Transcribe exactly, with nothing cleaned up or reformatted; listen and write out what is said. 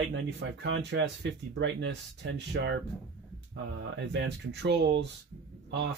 ninety-five contrast, fifty brightness, ten sharp, uh, advanced controls, off.